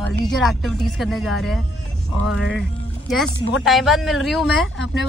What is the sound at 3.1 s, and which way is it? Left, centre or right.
Speech, centre.